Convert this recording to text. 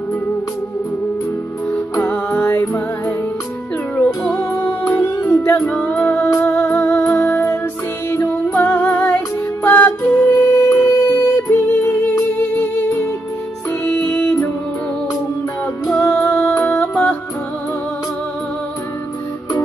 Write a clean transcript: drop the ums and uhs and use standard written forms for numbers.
Ay mayroong dangal, sinong may pag-ibig, sinong nagmamahal.